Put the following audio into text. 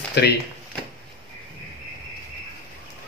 3.